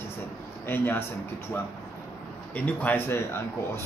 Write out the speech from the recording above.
Sɛ ɛnyɛ asɛm ketewa, ɛni kwan sɛ anka.